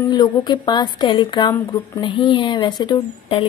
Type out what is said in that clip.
लोगों के पास Telegram group नहीं है, वैसे तो।